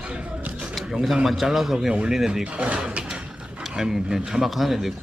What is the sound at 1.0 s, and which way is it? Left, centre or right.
Speech, centre.